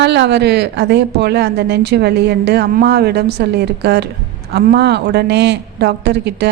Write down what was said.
அவர் அதே போல் அந்த நெஞ்சு வலி என்று அம்மாவிடம் சொல்லியிருக்கார். அம்மா உடனே டாக்டர்கிட்ட